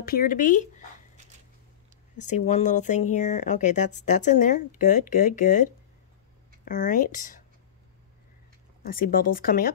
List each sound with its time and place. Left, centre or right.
0.0 s speech: left
2.1 s speech: centre
8.8 s speech: centre